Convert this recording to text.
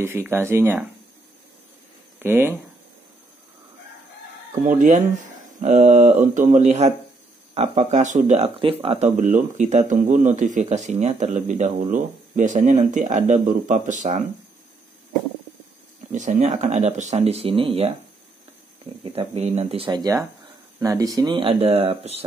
Notifikasinya. Oke. Kemudian untuk melihat apakah sudah aktif atau belum, kita tunggu notifikasinya terlebih dahulu. Biasanya nanti ada berupa pesan. Misalnya akan ada pesan di sini ya. Oke, kita pilih nanti saja. Nah, di sini ada pesan.